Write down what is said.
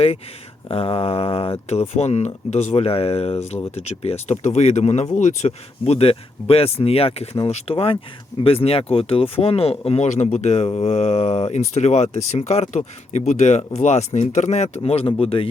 Телефон дозволяє зловити GPS. Тобто виїдемо на вулицю, буде без ніяких налаштувань, без ніякого телефону, можна буде інсталювати сім-карту і буде власний інтернет, можна буде.